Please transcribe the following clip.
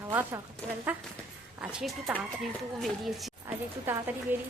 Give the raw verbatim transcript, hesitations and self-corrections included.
আবার সকালবেলা আজকে একটু তাড়াতাড়ি একটু বেরিয়েছি, আজ একটু তাড়াতাড়ি বেরিয়ে।